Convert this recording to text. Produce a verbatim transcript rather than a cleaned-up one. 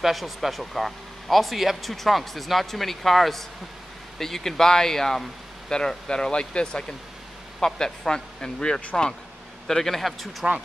Special, special car. Also, you have two trunks. There's not too many cars that you can buy um, that are that are like this. I can pop that front and rear trunk that are gonna have two trunks.